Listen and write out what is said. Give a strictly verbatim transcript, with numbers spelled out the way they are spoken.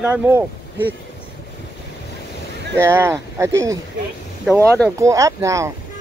Not move. He, yeah, I think the water go up now.